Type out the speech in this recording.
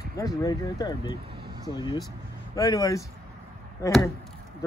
There's a Rage right there, big. Still used. But anyways, right here.